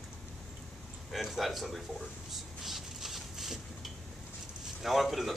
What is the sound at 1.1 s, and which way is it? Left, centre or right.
Speech, centre.